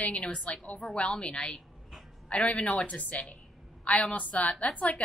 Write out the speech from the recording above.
And it was like overwhelming. I don't even know what to say. I almost thought that's like